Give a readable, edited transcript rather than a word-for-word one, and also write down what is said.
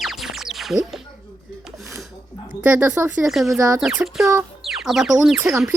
예? 자, 일단 수업 시작해보자. 자, 책 펴. 아, 맞다. 오늘 책 안 피.